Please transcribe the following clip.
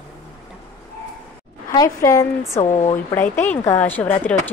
Hi friends, so ఇప్పుడైతే ఇంకా శివరాత్రి.